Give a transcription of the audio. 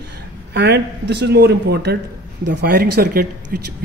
And this is more important, the firing circuit which